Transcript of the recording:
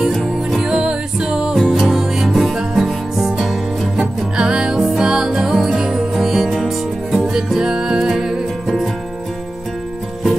You and your soul embarks, then I'll follow you into the dark.